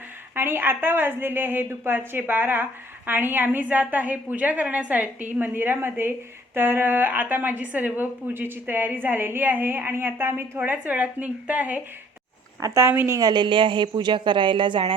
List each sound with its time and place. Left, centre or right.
0.3 s a woman's voice: right
10.6 s a woman's voice: right
12.6 s speech: right
12.9 s a woman's voice: right
13.1 s speech: right
13.9 s speech: right